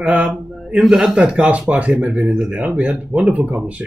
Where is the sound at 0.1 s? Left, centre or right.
Right.